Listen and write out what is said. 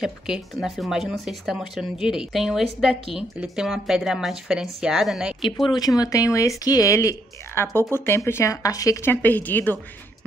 É porque na filmagem eu não sei se tá mostrando direito. Tenho esse daqui, ele tem uma pedra mais diferenciada, né? E por último eu tenho esse que ele, há pouco tempo eu achei que tinha perdido.